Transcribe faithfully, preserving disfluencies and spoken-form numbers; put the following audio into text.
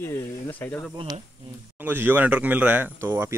ये साइड বন হয়। हमको जियो का नेटवर्क मिल रहा है तो आप।